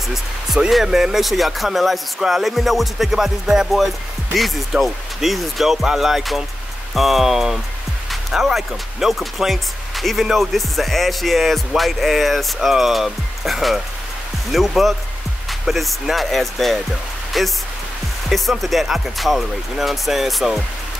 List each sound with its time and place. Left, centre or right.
0.1 s speech: centre